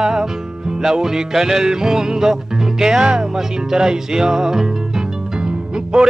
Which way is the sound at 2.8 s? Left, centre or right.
Right.